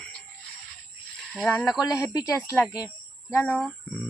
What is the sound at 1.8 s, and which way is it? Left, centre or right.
Speech, left.